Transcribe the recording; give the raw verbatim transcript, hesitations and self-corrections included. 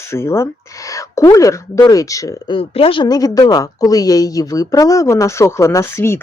Колір, до речі, пряжа не віддала. Коли я її випрала, вона сохла на світло.